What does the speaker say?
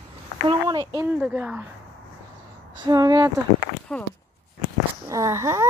I don't want it in the ground. So I'm gonna have to, hold on.